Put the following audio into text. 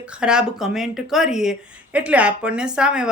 ખરાબ કમેન્ટ કરીએ એટલે આપણને સામે.